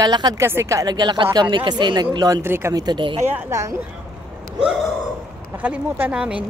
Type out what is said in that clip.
Naglalakad kami kasi nag-laundry kami today. Kaya lang, nakalimutan namin.